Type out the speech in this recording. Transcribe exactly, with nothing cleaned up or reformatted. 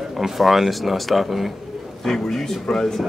I'm fine. It's not stopping me. D, were you surprised?